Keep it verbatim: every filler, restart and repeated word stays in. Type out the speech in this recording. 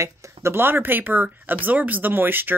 The blotter paper absorbs the moisture.